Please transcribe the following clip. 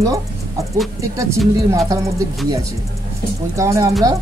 আর প্রত্যেকটা চিংড়ির মাথার মধ্যে ঘি আছে, ওই কারণে আমরা।